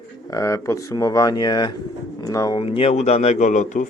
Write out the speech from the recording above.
Podsumowanie no, nieudanego lotu.